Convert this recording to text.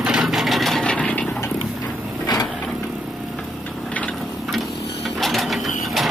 (no speech)